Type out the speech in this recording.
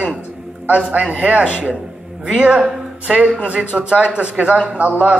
Als ein Härchen. Wir zählten sie zur Zeit des Gesandten Allah.